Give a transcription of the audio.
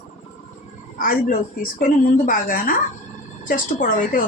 ఆది బ్లౌజ్ తీసుకొని ముందు బాగాన చెస్ట్ పొడవు అయితే.